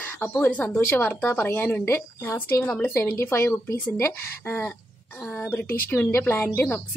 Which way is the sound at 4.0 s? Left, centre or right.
Left.